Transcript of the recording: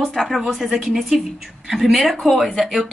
Mostrar pra vocês aqui nesse vídeo. A primeira coisa, eu